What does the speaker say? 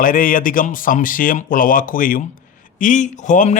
വളരെയധികം സംശയം ഉളവാക്കുകയും ഈ ഹോം.